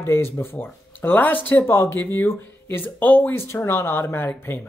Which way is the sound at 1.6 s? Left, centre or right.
Left.